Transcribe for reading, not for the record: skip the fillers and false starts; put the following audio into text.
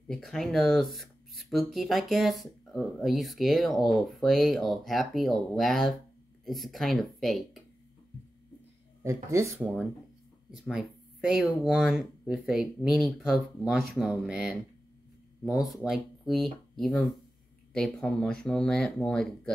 They're kind of spooky, I guess. Are you scared or afraid or happy or laugh? It's kind of fake. But this one is my favorite one with a Minipuff Marshmallow Man. Most likely, even they call Marshmallow Man more like a